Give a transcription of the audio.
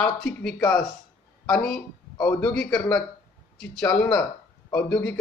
आर्थिक विकास आणि औद्योगिकरणाची चालना.